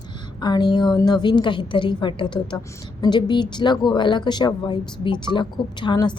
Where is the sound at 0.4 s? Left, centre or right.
Centre.